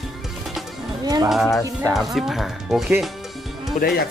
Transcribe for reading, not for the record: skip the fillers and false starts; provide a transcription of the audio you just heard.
ปลา35โอเคผู้ใดอยาก